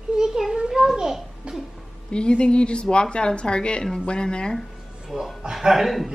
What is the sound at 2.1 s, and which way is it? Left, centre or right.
A woman's voice, left.